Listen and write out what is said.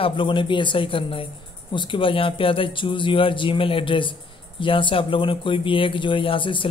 आप लोगों ने भी ऐसा ही करना है। उसके बाद यहाँ पे आता है choose your Gmail address. यहाँ से आप लोगों ने कोई भी एक जो है यहाँ से।